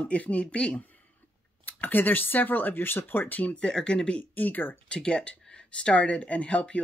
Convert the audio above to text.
if need be. Okay, there's several of your support team that are going to be eager to get started and help you.